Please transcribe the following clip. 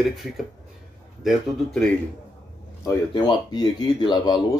Que fica dentro do trailer. Olha, eu tenho uma pia aqui de lavar louça.